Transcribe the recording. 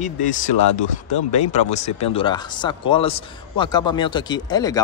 E desse lado também para você pendurar sacolas. O acabamento aqui é legal.